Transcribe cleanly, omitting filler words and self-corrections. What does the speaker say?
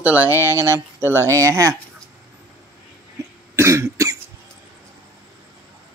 TLE nha anh em, TLE ha.